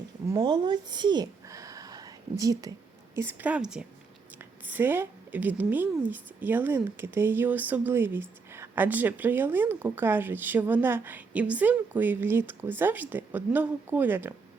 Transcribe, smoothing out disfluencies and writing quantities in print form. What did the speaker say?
Молодці! Діти, і справді, це відмінність ялинки та її особливість. Адже про ялинку кажуть, що вона і взимку, і влітку завжди одного кольору.